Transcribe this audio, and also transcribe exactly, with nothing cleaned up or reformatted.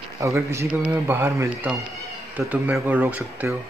अगर किसी को भी मैं बाहर मिलता हूँ तो तुम मेरे को रोक सकते हो।